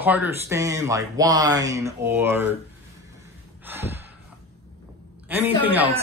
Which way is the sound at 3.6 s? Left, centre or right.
Centre.